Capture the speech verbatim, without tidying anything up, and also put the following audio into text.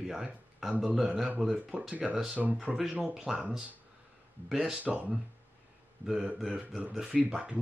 I and the learner will have put together some provisional plans based on the, the, the, the feedback.